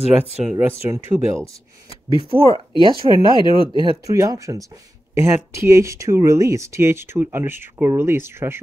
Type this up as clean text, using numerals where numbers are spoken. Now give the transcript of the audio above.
Redstone 2 builds. Before yesterday night, it had three options. It had TH2 release, TH2 underscore release, trash.